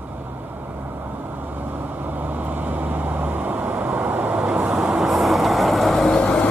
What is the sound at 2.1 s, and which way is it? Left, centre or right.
Vehicle, right.